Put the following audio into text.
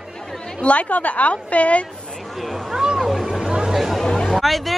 Like all the outfits. All right, there.